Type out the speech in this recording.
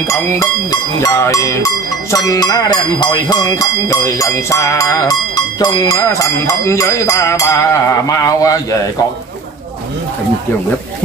Công đức nghiệp dài, xin đem hồi hương khắp người gần xa, trung sanh thông với ta bà mau về con. Chưa biết.